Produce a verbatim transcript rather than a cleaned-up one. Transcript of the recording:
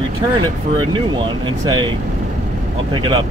Return it for a new one and say, I'll pick it up.